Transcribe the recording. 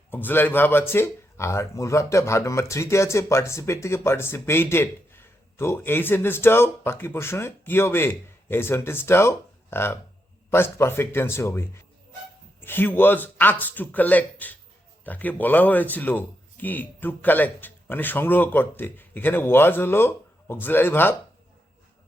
Auxiliary verb আছে আর মূল ভার্বটা verb number থ্রিতে আছে, পার্টিসিপেট থেকে পার্টিসিপেটেড। তো এই সেন্টেন্সটাও বাকি পোর্শনে কী হবে? এই সেন্টেন্সটাও পাস্ট পারফেক্ট টেন্সে হবে। He was asked to collect, তাকে বলা হয়েছিল কি? টু কালেক্ট মানে সংগ্রহ করতে। এখানে ওয়াজ হলো অক্সিলারি ভার্ব।